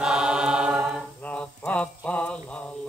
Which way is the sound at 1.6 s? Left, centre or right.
Left.